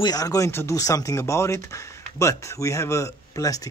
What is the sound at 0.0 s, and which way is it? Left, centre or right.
Speech, centre.